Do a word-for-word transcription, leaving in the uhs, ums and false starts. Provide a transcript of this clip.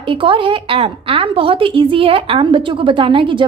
एक और है एम। एम बहुत ही ईजी है। एम बच्चों को बताना है कि जब